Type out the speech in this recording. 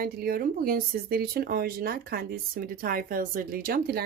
Diliyorum. Bugün sizler için orijinal kandil simidi tarifi hazırlayacağım.